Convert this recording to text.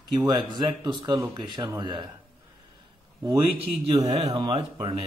कि वो एग्जैक्ट उसका लोकेशन हो जाए। वही चीज जो है हम आज पढ़ने।